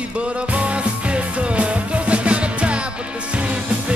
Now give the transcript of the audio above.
But her voice fits her. Clothes are kinda tight, but they seem to fit.